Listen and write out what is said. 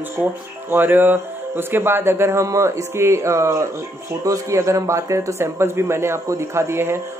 को। और उसके बाद अगर हम इसकी फ़ोटोज़ की अगर हम बात करें तो सैम्पल्स भी मैंने आपको दिखा दिए हैं।